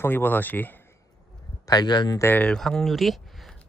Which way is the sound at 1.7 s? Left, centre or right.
Left.